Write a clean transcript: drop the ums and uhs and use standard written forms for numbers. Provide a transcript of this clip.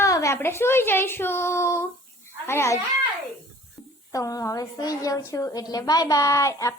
હવે આપણે સૂઈ જઈશું. અને તો હું હવે સૂઈ જાઉં છું, એટલે બાય બાય.